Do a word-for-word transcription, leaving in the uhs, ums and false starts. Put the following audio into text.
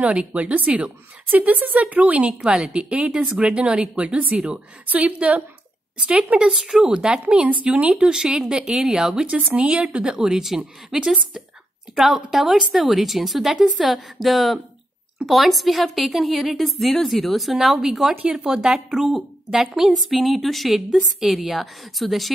Or equal to zero. See, this is a true inequality. eight is greater than or equal to zero. So if the statement is true, that means you need to shade the area which is near to the origin, which is towards the origin. So that is the, the points we have taken here, it is zero, zero. So now we got here for that true, that means we need to shade this area. So the shade